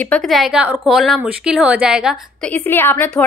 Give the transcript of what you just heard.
चिपक जाएगा और खोलना मुश्किल हो जाएगा। तो इसलिए आपने थोड़ा।